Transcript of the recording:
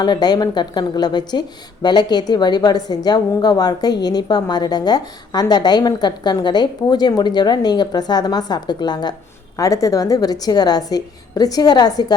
Diamond கற்கண்களை வச்சு விளக்கேற்றி வழிபாடு செஞ்சால் உங்கள் வாழ்க்கை இனிப்பாக மாறிடுங்க. அந்த டைமண்ட் கற்கண்களை பூஜை முடிஞ்சவுடன் நீங்கள் பிரசாதமாக சாப்பிட்டுக்கலாங்க. அடுத்தது வந்து விருச்சிக ராசி. விருச்சிக ராசிக்கார.